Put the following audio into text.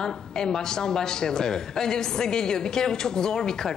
En baştan başlayalım. Evet. Önce bir size geliyor. Bir kere bu çok zor bir karar.